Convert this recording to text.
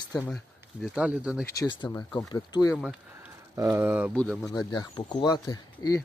Чистимо, деталі до них чистимо, комплектуємо, будемо на днях пакувати і.